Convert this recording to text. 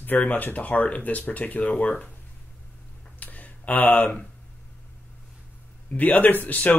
Very much at the heart of this particular work. So